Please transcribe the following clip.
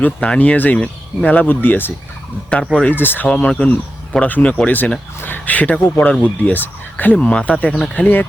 না নিয়ে যাইবেন, মেলা বুদ্ধি আছে। তারপর এই যে ছাওয়া মনে করেন পড়াশোনা করেছে না, সেটাকেও পড়ার বুদ্ধি আছে। খালি মাথা দেখ না, খালি এক।